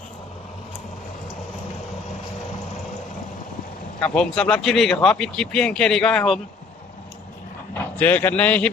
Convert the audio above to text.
ครับผมสำหรับคลิปนี้ก็ขอปิดคลิปเพียงแค่นี้ก่อนนะครับผม เจอกันในคลิป